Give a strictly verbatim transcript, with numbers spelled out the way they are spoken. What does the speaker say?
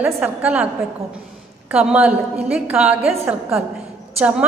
Circle ಹಾಕಬೇಕು. ಕಮಲ್, ಇಲ್ಲಿ ಕಾಗೆ ಸರ್ಕಲ್. ಚಮ.